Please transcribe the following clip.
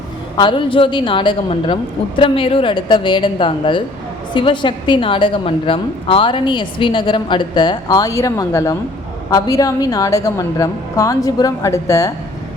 அருள்ஜோதி நாடக மன்றம், உத்திரமேரூர் அடுத்த வேடந்தாங்கல். சிவசக்தி நாடக மன்றம், ஆரணி SV நகரம் அடுத்த ஆயிரமங்கலம். அபிராமி நாடக மன்றம், காஞ்சிபுரம் அடுத்த.